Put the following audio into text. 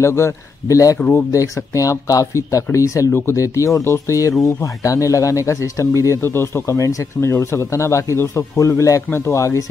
अलग black roof देख सकते हैं आप, काफी तकड़ी से लुक देती है। और दोस्तों ये रूफ हटाने लगाने का सिस्टम भी दे तो दोस्तों कमेंट सेक्शन में जरूर से बताना। बाकी दोस्तों फुल ब्लैक में तो आगे से।